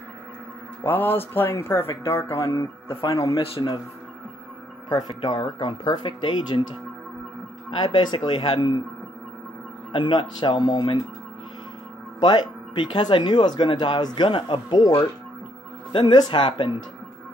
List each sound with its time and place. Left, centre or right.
0.8 s speech: left
4.8 s speech: left
7.7 s speech: left
9.9 s speech: left
12.2 s speech: left
14.8 s speech: left
15.9 s speech: left